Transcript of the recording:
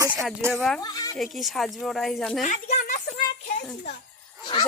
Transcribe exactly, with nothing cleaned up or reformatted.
সাজবে এবার, কে কি সাজবে ওরাই জানে। আজকে আমার সঙ্গে খেলছিল।